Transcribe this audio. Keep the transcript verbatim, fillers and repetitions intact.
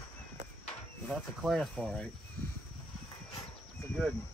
Well, that's a clasp, all right. It's a good one.